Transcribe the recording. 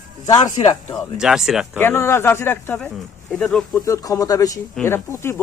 Jersey রাখতে হবে। Jersey রাখতে হবে। কেন জার্সি রাখতে হবে? এদের রোগ প্রতিরোধ ক্ষমতা বেশি, এরা প্রতি